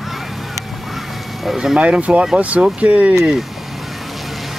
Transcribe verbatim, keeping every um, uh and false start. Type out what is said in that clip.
That was a maiden flight by Silky.